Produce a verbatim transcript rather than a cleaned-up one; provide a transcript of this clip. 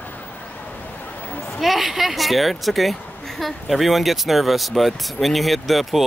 I'm scared. Scared? It's okay. Everyone gets nervous, but when you hit the pool,